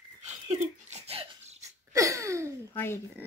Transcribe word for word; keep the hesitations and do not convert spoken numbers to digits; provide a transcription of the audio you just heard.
과일이.